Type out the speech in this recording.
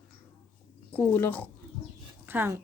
คู่ละครั้ง